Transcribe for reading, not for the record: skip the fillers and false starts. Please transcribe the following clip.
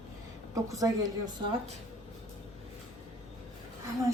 9'a geliyor saat. Hemen.